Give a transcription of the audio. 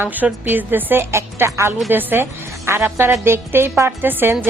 মাংসের পিস দিছে, একটা আলু দিছে। আর আপনারা দেখতেই পারতেছেন যে।